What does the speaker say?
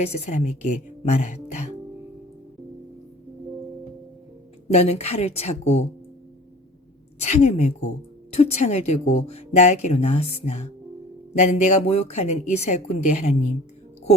블레셋 사람에게 말하였다. 너는 칼을 차고 창을 메고 투창을 들고 나에게로 나왔으나 나는 내가 모욕하는 이스라엘 군대 하나님 곧